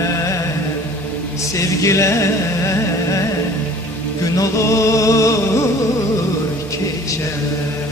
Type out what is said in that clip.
Sevgiler gün olur keçər.